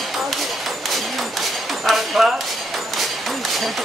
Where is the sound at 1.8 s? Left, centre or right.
Centre.